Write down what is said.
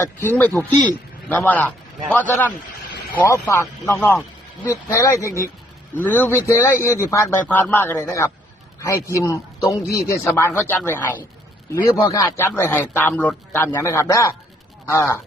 ทิ้งไม่ถูกที่นะว่าล่ะเพราะฉะนั้นขอฝากน้องๆ วิทยาลัยเทคนิค หรือวิทยาลัยอื่นที่ผ่านไปผ่านมาก็ได้นะครับ ให้ทีมตรงที่เทศบาลเขาจัดไว้ให้หรือพ่อค้าจัดไว้ให้ตามรถตามอย่างนะครับนะ